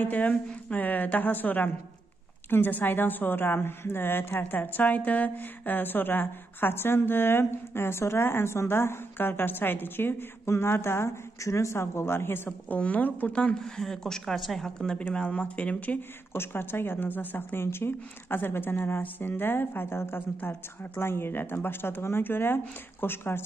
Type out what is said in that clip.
Daha sonra İncəsaydan sonra Tərtər çaydır, sonra Xaçındır, sonra ən sonda Qarqarçaydır ki, bunlar da Kürün sağ qolları hesab olunur. Buradan Qoşqarçay haqqında bir məlumat verim ki, Qoşqarçay yadınızda saxlayın ki, Azərbaycan ərazisində faydalı qazıntılar çıxardılan yerlərdən başladığına görə Qoşqarçay.